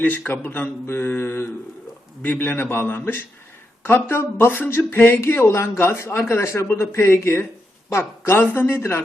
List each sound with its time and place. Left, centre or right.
0.3 s a man's voice: left